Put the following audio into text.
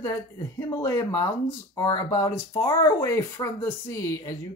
That the Himalaya Mountains are about as far away from the sea as you